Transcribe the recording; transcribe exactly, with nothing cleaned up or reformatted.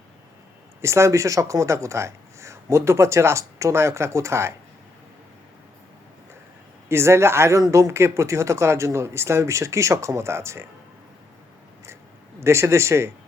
ইসলামী বিশ্বের সক্ষমতা কোথায়? মধ্যপ্রাচ্যের রাষ্ট্রনায়করা কোথায়? ইসরায়েলের আয়রন ডোমকে প্রতিহত করার জন্য ইসলামী বিশ্বের কী সক্ষমতা আছে? দেশে দেশে।